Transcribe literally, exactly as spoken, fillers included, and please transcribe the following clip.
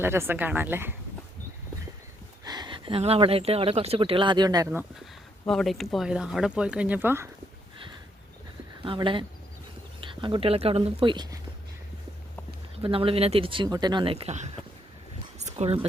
നല്ല രസം കാണാമല്ലേ. ഞങ്ങൾ അവിടെ ആയിട്ട് അവിടെ കുറച്ച് കുട്ടികൾ ആദ്യം ഉണ്ടായിരുന്നു. അപ്പോൾ അവിടേക്ക് പോയതാണ്. അവിടെ പോയി കഴിഞ്ഞപ്പോൾ അവിടെ ആ കുട്ടികളൊക്കെ അവിടെ നിന്ന് പോയി. അപ്പം നമ്മൾ പിന്നെ തിരിച്ചിങ്ങോട്ട് തന്നെ വന്നേക്കുക സ്കൂൾ.